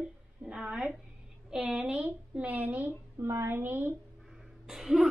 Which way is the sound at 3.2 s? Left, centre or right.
Right.